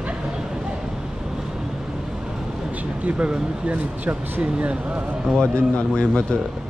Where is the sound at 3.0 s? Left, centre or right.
Right.